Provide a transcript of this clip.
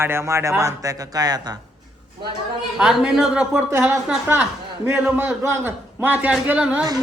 माड्या माड्या बांधताय का काय आता? अरे मी नजर पडतो ह्यालाच ना का मेलो मग डोंगर माथ्यावर गेलो ना.